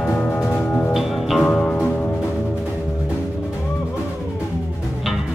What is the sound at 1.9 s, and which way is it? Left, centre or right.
Music, centre.